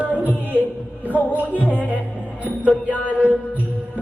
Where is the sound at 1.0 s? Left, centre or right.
Right.